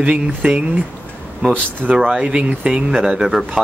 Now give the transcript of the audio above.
Living thing, most thriving thing that I've ever potted.